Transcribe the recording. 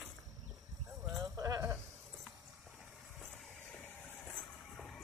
Hello.